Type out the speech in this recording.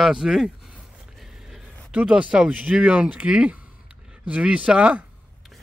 Razy. Tu dostał z dziewiątki, z wisa.